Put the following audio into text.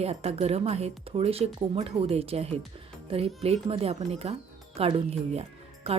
आता गरम आहेत, थोडेसे कोमट होऊ द्यायचे आहेत. तर हे प्लेटमध्ये आपण एका काढून घेऊया.